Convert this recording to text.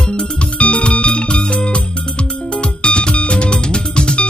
(no speech)